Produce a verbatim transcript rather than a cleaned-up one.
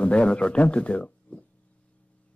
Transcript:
Day Adventists are tempted to.